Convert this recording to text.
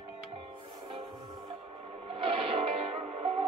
(no speech)